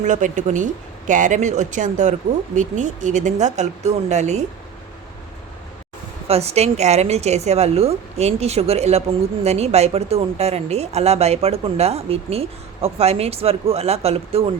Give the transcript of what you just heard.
లో పెట్టుకుని క్యారమిల్ వచ్చేంత వరకు వీటిని ఈ విధంగా కలుపుతూ ఉండాలి. First time caramel చేసేవాళ్ళు ఏంటి షుగర్ ఇలా పొంగుతుందని భయపడుతూ ఉంటారండి. అలా భయపడకుండా వీటిని ఒక 5 మినిట్స్ వరకు అలా కలుపుతూ.